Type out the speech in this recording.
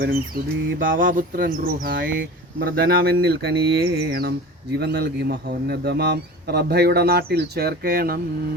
സ്തുതി. ബാവാപുത്രൻ റുഹായെ മൃതനാമെന്നിൽ കനിയേണം, ജീവൻ നൽകി മഹോന്നതമാം റബ്ബയുടെ നാട്ടിൽ ചേർക്കേണം.